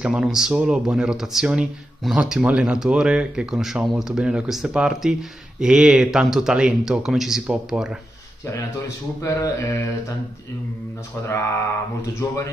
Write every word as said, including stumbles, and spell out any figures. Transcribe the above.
Ma non solo, buone rotazioni, un ottimo allenatore che conosciamo molto bene da queste parti e tanto talento, come ci si può opporre? Sì, allenatore super, eh, tanti, una squadra molto giovane.